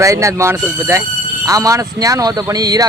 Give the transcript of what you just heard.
રાતના જ માણસો બધા. આ માણસ ન્યાનો હતો પણ એ હીરા.